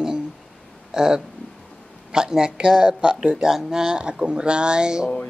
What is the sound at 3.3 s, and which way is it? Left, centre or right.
Speech, centre.